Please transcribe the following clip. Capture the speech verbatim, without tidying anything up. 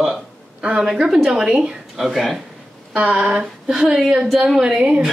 Up? Um, I grew up in Dunwoody. Okay. Uh, the hoodie of Dunwoody.